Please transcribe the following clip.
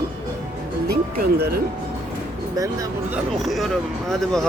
Link gönderin. Ben de buradan okuyorum. Hadi bakalım.